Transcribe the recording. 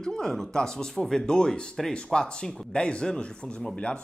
De um ano, tá? Se você for ver 2, 3, 4, 5, 10 anos de fundos imobiliários,